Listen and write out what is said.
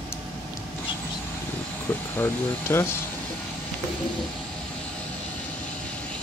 Just do a quick hardware test.